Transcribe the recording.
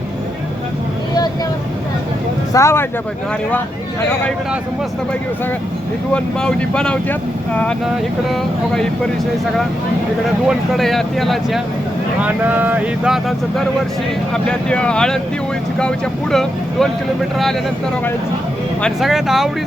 6 वाजल्यापासून. अरे वा. आणि बघा इकडं असं मस्त पैकी सगळं हे दोन माऊली बनवत्यात. आणि इकडं बघा ही परिचय सगळा, इकडं दोन कडे या तेलाच्या. आणि ही दादांचं दरवर्षी आपल्या ते आळंदी गावच्या पुढं 2 किलोमीटर आल्यानंतर बघा यांची आणि सगळ्यात आवडी.